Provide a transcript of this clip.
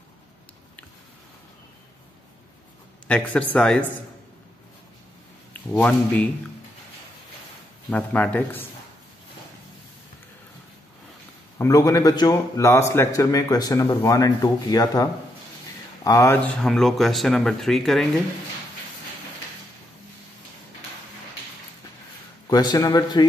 Exercise 1B mathematics. हम लोगों ने बच्चों लास्ट लेक्चर में question number 1 and 2 किया था। आज हम लोग क्वेश्चन नंबर 3 करेंगे। Question number 3।